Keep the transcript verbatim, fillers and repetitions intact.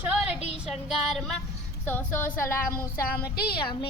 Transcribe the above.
સોરઠી શણગારમાં સો સો સલામુ સામટી અમે.